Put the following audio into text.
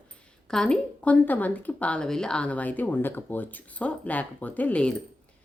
కానీ కొంతమందికి పాలవెల్లి ఆనవాయితీ ఉండకపోవచ్చు. సో లేకపోతే లేదు.